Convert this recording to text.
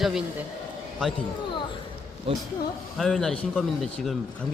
점인데. 파이팅. 화요일 날이 신검인데 지금.